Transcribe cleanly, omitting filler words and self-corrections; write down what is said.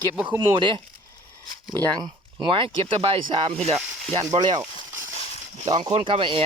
ก็บบ่คือหมู่เด้ บ่หยัง หวาย เก็บแต่บ่าย 3 พี้แหละ ย่านบ่แล้ว สองคนกับไอ้แอ